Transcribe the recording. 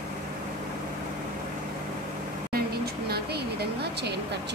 అంటించుకున్నాక ఈ విధంగా chain cut.